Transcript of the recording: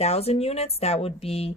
1,000 units, that would be